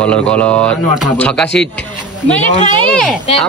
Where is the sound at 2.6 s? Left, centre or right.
Centre.